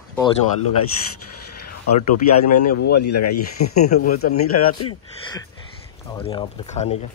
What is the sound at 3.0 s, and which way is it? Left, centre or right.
Speech, left.